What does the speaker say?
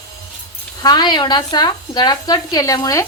हा एवढासा गळा कट केल्यामुळे.